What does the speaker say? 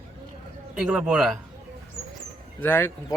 এগুলো বড়া। যাই হোক।